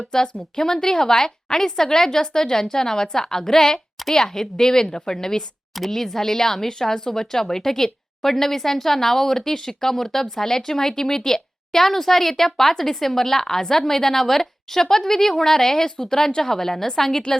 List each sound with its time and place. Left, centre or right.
0.1 s a woman's voice: centre